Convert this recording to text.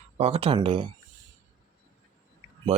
ఒకటండి.